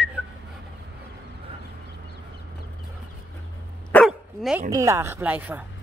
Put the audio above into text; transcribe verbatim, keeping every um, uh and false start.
Nee, laag blijven.